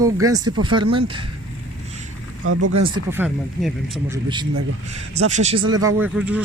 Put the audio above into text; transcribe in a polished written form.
Gęsty poferment albo gęsty poferment, nie wiem, co może być innego. Zawsze się zalewało jakoś dużo.